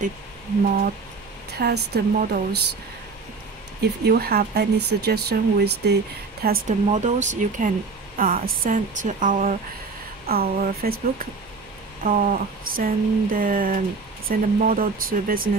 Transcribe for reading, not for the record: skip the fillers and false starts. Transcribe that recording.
More test models. If you have any suggestion with the test models, you can send to our Facebook or send the model to business.